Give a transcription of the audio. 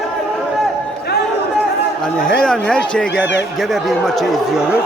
Hani her an her şeye gebe bir maçı izliyoruz.